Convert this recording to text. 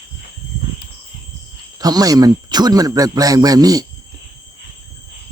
ทำไมมันชุดมันแปลกๆแบบนี้